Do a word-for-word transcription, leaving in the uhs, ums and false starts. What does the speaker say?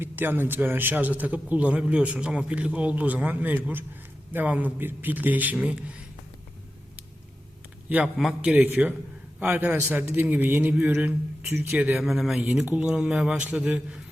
Bittiği andan itibaren şarja takıp kullanabiliyorsunuz. Ama pillik olduğu zaman mecbur devamlı bir pil değişimi yapmak gerekiyor. Arkadaşlar, dediğim gibi yeni bir ürün. Türkiye'de hemen hemen yeni kullanılmaya başladı.